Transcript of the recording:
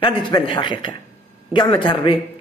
غادي تبان الحقيقة كاع ما تهربي.